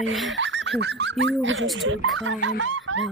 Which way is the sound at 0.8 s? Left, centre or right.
Right.